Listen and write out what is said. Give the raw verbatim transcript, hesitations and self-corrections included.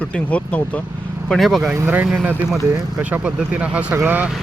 Shooting होत नव्हतं. पण हे बघा, इंद्रायणी नदीमध्ये कशा पद्धतीनं हा सगळा.